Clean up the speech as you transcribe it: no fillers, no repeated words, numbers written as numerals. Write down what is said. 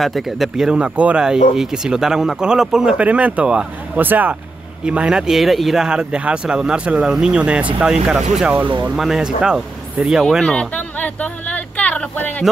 Fíjate que de pedir una cora y que si los daran una cora, solo por un experimento, va. O sea, imagínate ir a dejársela, donársela a los niños necesitados en Cara Sucia o los más necesitados. Sería bueno. Pero estos en el carro lo pueden echar.